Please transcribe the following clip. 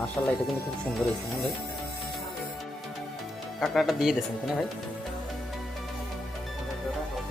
মাশাআল্লাহ, এটা কিন্তু খুব সুন্দর হয়েছে। হ্যাঁ ভাই, কাঁকড়াটা দিয়ে দিয়েছেন কেন ভাই?